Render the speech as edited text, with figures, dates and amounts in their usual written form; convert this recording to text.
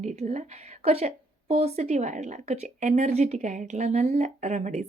വേണ്ടിയിട്ടുള്ള കുറച്ച് പോസിറ്റീവായിട്ടുള്ള, കുറച്ച് എനർജറ്റിക് ആയിട്ടുള്ള നല്ല റെമഡീസ്.